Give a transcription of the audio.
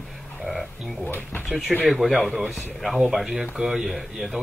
英国，就去这些国家我都有写，然后我把这些歌也都。